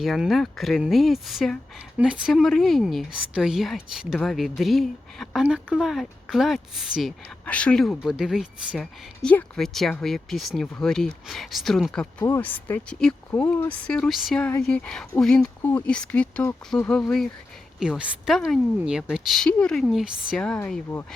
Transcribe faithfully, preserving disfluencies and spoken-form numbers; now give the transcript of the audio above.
Кам'яна криниця, на цямрині стоять два відрі, а на кла- кладці аж любо дивиться, як витягує пісню вгорі. Струнка постать і коси русяві у вінку із квіток лугових, і останнє вечірнє сяйво.